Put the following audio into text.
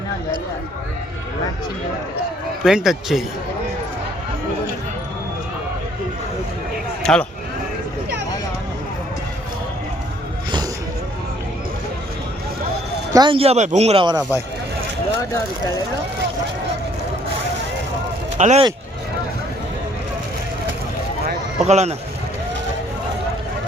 Pant જ છે ઈ. હાલો, ક્યાં ગયા ભાઈ ભૂંગળાવાળા ભાઈ? હાલે, પકડાને.